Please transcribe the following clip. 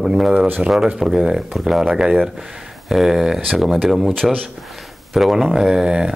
Primero de los errores, porque la verdad que ayer se cometieron muchos, pero bueno,